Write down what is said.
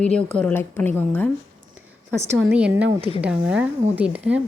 வீடியோவுக்கு ஒரு லைக் பண்ணிக்கோங்க. ஃபஸ்ட்டு வந்து எண்ணெய் ஊற்றிக்கிட்டாங்க. ஊற்றிட்டு.